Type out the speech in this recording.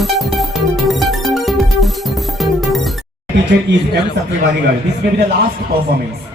Teacher is M. Satyavani garu. This may be the last performance.